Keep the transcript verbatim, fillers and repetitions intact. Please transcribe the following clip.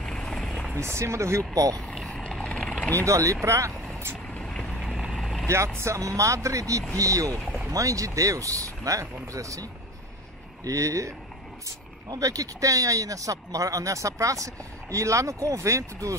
Em cima do Rio Pó, indo ali para Piazza Madre di Dio, Mãe de Deus, né? Vamos dizer assim. E vamos ver o que que tem aí nessa, nessa praça. E lá no convento dos